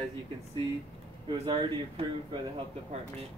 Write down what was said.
As you can see, it was already approved by the health department.